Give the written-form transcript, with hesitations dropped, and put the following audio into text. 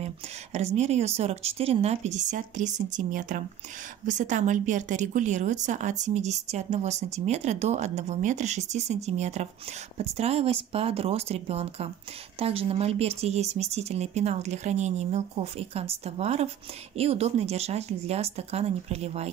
Размер ее 44 на 53 сантиметра. Высота мольберта регулируется от 71 сантиметра до 1 метра 6 сантиметров, подстраиваясь под рост ребенка. Также на мольберте есть вместительный пенал для хранения мелков и канцтоваров и удобный держатель для стакана непроливайки.